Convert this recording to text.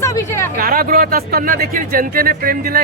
विजय आहे. कारागृहात असताना देखील जनतेने प्रेम दिलंय.